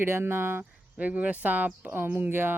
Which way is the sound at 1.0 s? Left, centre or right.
Right.